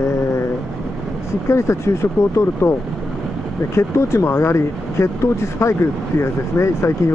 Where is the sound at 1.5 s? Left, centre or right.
Left.